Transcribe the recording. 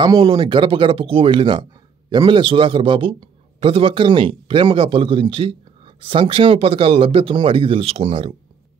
గ్రామంలోని గడప గడపకు వెళ్లిన ఎమ్మెల్యే సుధాకర్ బాబు ప్రతి ఒక్కరిని ప్రేమగా పలుకరించి సంక్షేమ పథకాల లభ్యతను అడిగి తెలుసుకున్నారు.